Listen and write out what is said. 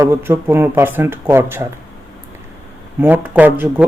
সর্বোচ্চ 15% কর ছাড়। মোট করযোগ্য